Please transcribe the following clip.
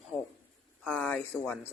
6 พายส่วน